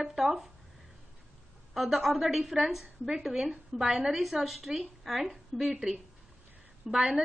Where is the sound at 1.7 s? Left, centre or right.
Centre.